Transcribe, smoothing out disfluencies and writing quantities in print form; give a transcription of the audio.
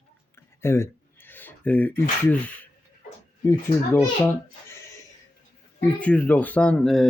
Evet. 300 390 390.